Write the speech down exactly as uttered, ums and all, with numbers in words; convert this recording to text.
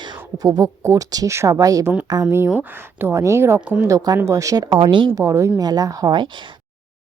উপভোগ করছে সবাই এবং আমিও। তো অনেক রকম দোকান বসে, অনেক বড়ই মেলা হয়।